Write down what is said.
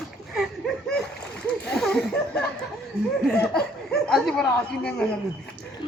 আজি পরা আসি নেমে।